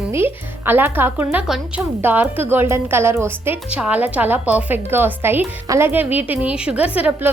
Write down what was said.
అలా కాకుండా కొంచెం dark golden colour వస్తే చాలా చాలా పర్ఫెక్ట్గా వస్తాయి. అలాగే వీటిని షుగర్ సిరప్లో